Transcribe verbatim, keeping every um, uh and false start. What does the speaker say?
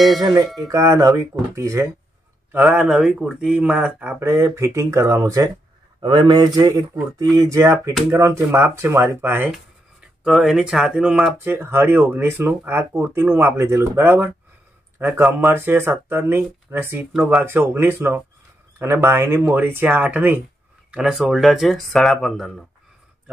છે ને એક આ નવી કુર્તી છે. હવે આ નવી કુર્તીમાં આપણે ફિટિંગ કરવાનું છે. હવે મેં જે એક કુર્તી જે આ ફિટિંગ કરવાનું છે માપ છે મારી પાસે, તો એની છાતીનું માપ છે હળી ઓગણીસનું, આ કુર્તીનું માપ લીધેલું છે, બરાબર. અને કમર છે સત્તરની અને સીટનો ભાગ છે ઓગણીસનો અને બાહીની મોરી છે આઠની અને શોલ્ડર છે સાડા પંદરનો.